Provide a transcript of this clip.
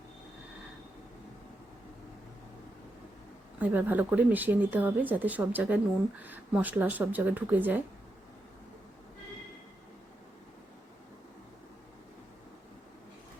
এবার ভালো করে মিশিয়ে নিতে হবে যাতে সব জায়গায় নুন মশলা সব জায়গায় ঢুকে যায়।